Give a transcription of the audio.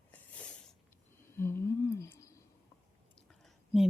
นี่